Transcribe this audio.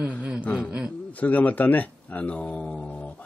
それがまたね、